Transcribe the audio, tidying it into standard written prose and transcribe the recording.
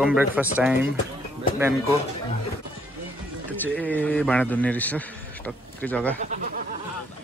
Breakfast time बिहानको। त्यो चाहिँ भाँडा धुने रहेछ टक्कै जग्गा।